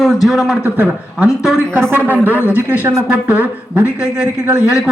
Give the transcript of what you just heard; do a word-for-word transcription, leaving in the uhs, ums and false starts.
ಜೀವನ ಮಾಡ್ತಿರ್ತಾರೆ. ಅಂಥವ್ರಿಗೆ ಕರ್ಕೊಂಡು ಬಂದು ಎಜುಕೇಶನ್ ಕೊಟ್ಟು ಗುಡಿ ಕೈಗಾರಿಕೆಗಳು.